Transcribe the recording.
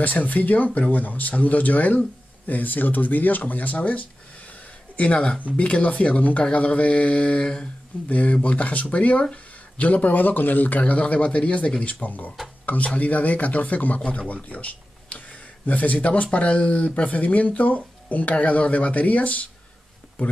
Es sencillo, pero bueno, saludos Joel, sigo tus vídeos, como ya sabes. Y nada, vi que lo hacía con un cargador de voltaje superior. Yo lo he probado con el cargador de baterías de que dispongo, con salida de 14,4 voltios. Necesitamos para el procedimiento un cargador de baterías.